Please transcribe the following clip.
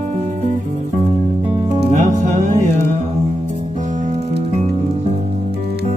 נח הים.